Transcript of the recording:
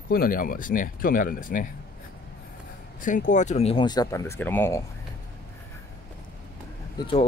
こういうのにはですね、興味あるんですね。専攻はちょっと日本史だったんですけども、一応。